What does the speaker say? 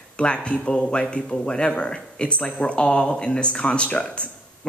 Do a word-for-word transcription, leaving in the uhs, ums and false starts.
Black people, white people, whatever. It's like we're all in this construct.